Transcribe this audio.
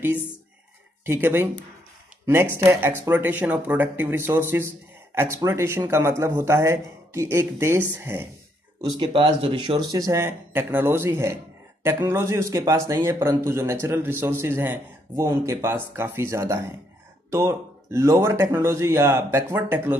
ठीक है भाई। नेक्स्ट है exploitation of productive resources. Exploitation का मतलब होता है कि एक देश है, उसके पास जो रिसोर्सेज हैं, टेक्नोलॉजी है, टेक्नोलॉजी उसके पास नहीं है, परंतु जो नेचुरल रिसोर्सेज हैं वो उनके पास काफ़ी ज़्यादा हैं। तो लोअर टेक्नोलॉजी या बैकवर्ड टेक्नोलॉजी।